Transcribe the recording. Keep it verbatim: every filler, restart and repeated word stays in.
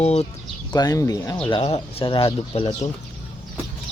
Climbing. Ah, wala. Sarado pala to.